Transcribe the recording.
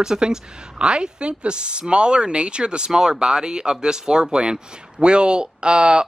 Of things. I think the smaller nature, the smaller body of this floor plan will